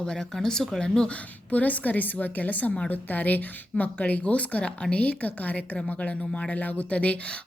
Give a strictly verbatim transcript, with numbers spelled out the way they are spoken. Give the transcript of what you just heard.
ಅವರ ಕನಸುಗಳನ್ನು ಪುರಸ್ಕರಿಸುವ ಕೆಲಸ ಮಾಡುತ್ತಾರೆ. ಮಕ್ಕಳಿಗೋಸ್ಕರ ಅನೇಕ ಕಾರ್ಯಕ್ರಮಗಳನ್ನು ಮಾಡಲಾಗುತ್ತದೆ.